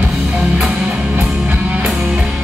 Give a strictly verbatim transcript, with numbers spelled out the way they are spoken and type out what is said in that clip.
(no speech)